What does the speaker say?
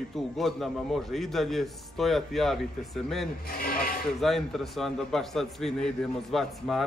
Tu godinama može i dalje stojati, javite se meni. Ako ste zainteresovani da baš sad svi ne idemo zvat Smara.